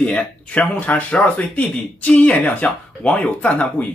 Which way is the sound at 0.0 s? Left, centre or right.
Left.